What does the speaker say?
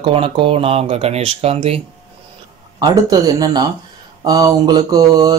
வணக்கம், நான் உங்கள் கணேஷ் காந்தி. அடுத்தது என்னென்னா, உங்களுக்கு